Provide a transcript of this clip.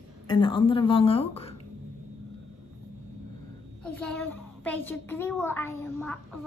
En de andere wang ook. Ik heb een beetje kriebel aan je.